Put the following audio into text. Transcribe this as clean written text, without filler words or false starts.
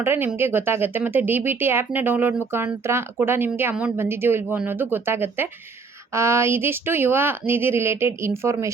ನಿಮಗೆ ಗೊತ್ತಾಗುತ್ತೆ. ಮತ್ತು DBT ಆ್ಯಪ್ನ ಡೌನ್ಲೋಡ್ ಮುಖಾಂತರ ಕೂಡ ನಿಮಗೆ ಅಮೌಂಟ್ ಬಂದಿದೆಯೋ ಇಲ್ವೋ ಅನ್ನೋದು ಗೊತ್ತಾಗುತ್ತೆ. ಇದಿಷ್ಟು ಯುವ ನಿಧಿ ರಿಲೇಟೆಡ್ ಇನ್ಫಾರ್ಮೇಷನ್.